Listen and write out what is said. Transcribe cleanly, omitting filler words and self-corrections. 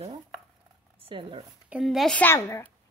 Cellar. In the cellar.